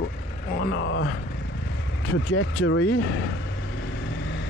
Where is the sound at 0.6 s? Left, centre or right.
Left.